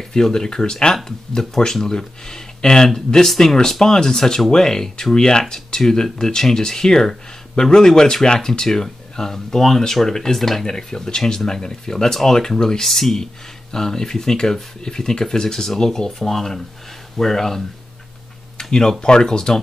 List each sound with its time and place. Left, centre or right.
0.1 s speech: centre